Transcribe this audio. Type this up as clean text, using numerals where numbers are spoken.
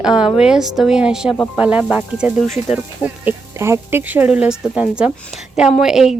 वेळ असतो विहांशच्या पप्पाला. बाकीच्या दिवशी तर खूप एक हॅक्टिक शेड्यूल असतो त्यांचं, त्यामुळे एक.